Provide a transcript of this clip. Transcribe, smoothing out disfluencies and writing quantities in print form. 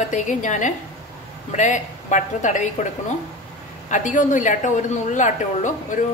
അപ്പോഴത്തേക്ക് ഞാൻ നമ്മുടെ ബട്ടർ തടവി കൊടുക്കണു. അധികമൊന്നും ഇല്ല കേട്ടോ, ഒരു നുള്ളാട്ടേ ഉള്ളൂ. ഒരു